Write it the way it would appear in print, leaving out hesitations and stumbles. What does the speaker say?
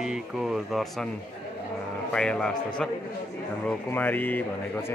को दर्शन पाइएला जस्तो छ। हाम्रो कुमारी भनेको चाहिँ।